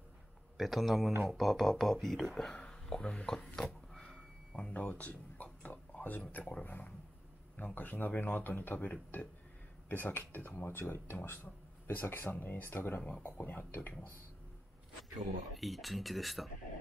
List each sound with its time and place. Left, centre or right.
0.6 s speech: centre
2.5 s speech: centre
3.5 s a sound: centre
7.5 s speech: left
11.9 s speech: left
15.1 s speech: centre